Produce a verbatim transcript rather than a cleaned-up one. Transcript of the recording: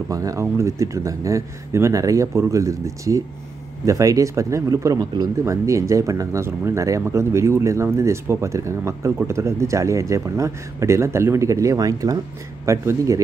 இருப்பாங்க, அவங்களும் விற்றுட்டு இருந்தாங்க. இது மாதிரி நிறைய பொருட்கள் இருந்துச்சு. இந்த ஃபைவ் டேஸ் பார்த்தீங்கன்னா விழுப்புரம் மக்கள் வந்து வந்து என்ஜாய் பண்ணாங்க தான் சொல்ல முடியும். நிறையா மக்கள் வந்து வெளியூர்லேருந்துலாம் வந்து இந்த எக்ஸ்போ பார்த்துருக்காங்க. மக்கள் கூட்டத்தோட வந்து ஜாலியாக என்ஜாய் பண்ணலாம். பட் இதெல்லாம் தள்ளுவண்டி கடையிலேயே வாங்கிக்கலாம். பட் வந்து இங்கே.